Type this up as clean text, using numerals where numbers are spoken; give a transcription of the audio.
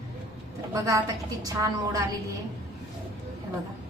तर बघा आता किती छान मोड आलेली आहे. हे बघा.